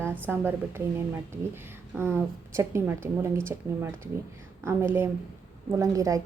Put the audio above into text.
ಸಾಂಬಾರು ಬಿಟ್ಟರೆ ಇನ್ನೇನು ಮಾಡ್ತೀವಿ? ಚಟ್ನಿ ಮಾಡ್ತೀವಿ, ಮೂಲಂಗಿ ಚಟ್ನಿ ಮಾಡ್ತೀವಿ. ಆಮೇಲೆ ಮೂಲಂಗಿ ರಾಯ್ತ.